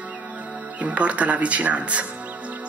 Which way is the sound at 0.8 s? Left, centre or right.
Right.